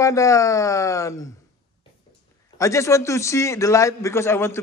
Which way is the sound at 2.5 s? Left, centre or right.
Centre.